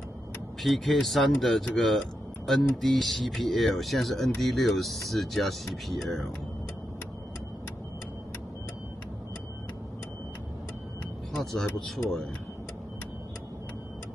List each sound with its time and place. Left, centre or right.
0.6 s speech: centre
11.3 s speech: centre